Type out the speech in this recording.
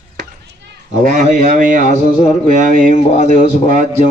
అవాహయామి ఆసనం సమర్పయామి పాదయోసుపాద్యం.